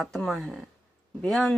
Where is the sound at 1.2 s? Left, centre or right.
Centre.